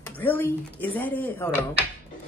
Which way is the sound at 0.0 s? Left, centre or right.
Centre.